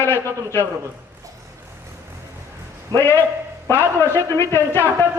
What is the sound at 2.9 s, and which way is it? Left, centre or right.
Speech, left.